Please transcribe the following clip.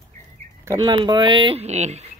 Come on, boy.